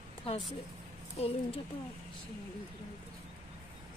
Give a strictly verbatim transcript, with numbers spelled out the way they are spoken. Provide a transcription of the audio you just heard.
Taze olunca daha şey oluyor herhalde.